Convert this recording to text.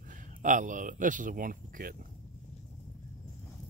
I love it. This is a wonderful kit.